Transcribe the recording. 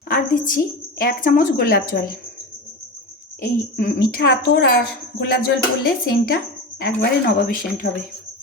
আর দিচ্ছি 1 চামচ গোলাপ জল। এই মিঠা আতর আর গোলাপ জল পড়লে সেন্টটা একবারে নবাবী সেন্ট হবে।